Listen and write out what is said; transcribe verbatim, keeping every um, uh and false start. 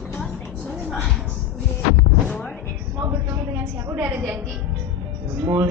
Sorry, maaf. Mau bertemu dengan siapa? Udah ada janji? Mall.